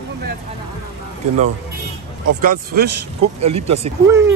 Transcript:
Genau. Auf ganz frisch. Guckt, er liebt das hier. Hui.